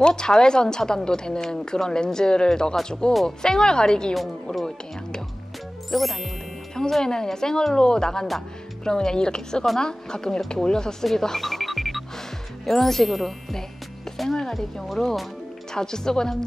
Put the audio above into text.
자외선 차단도 되는 그런 렌즈를 넣어가지고 쌩얼 가리기용으로 이렇게 안경 쓰고 다니거든요. 평소에는 그냥 쌩얼로 나간다 그러면 그냥 이렇게 쓰거나 가끔 이렇게 올려서 쓰기도 하고 이런 식으로 네, 쌩얼 가리기용으로 자주 쓰곤 합니다.